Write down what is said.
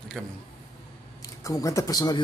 El camión. ¿Cómo cuántas personas vio?